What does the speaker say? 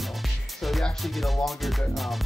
So you actually get a longer